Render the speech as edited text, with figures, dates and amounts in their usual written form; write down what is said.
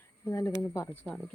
എന്നാലും ഇതൊന്ന് പറിച്ച് കാണിക്കാം.